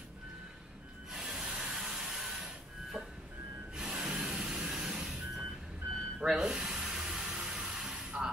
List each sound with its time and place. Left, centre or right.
1.1 s rub: centre
3.7 s music: centre
4.1 s vehicle: centre
6.1 s a sound: centre